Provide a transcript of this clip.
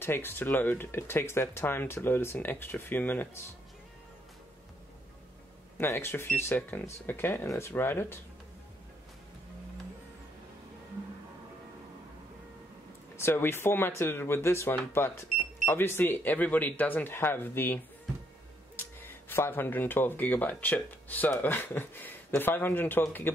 Takes to load. It takes that time to load. It's an extra few minutes. No, extra few seconds. Okay, and let's write it. So we formatted it with this one, but obviously everybody doesn't have the 512 gigabyte chip. So the 512 gigabyte